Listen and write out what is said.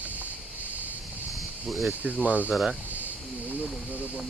Bu eşsiz manzara. Ona bak, arabanın.